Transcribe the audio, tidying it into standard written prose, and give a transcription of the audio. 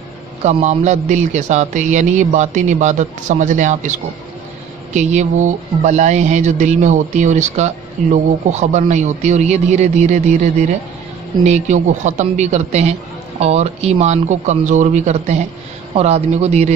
का मामला दिल के साथ है, यानी ये बातिन इबादत समझ लें आप इसको कि ये वो बलाएँ हैं जो दिल में होती हैं और इसका लोगों को ख़बर नहीं होती, और ये धीरे धीरे धीरे धीरे नेकियों को ख़त्म भी करते हैं और ईमान को कमज़ोर भी करते हैं और आदमी को धीरे।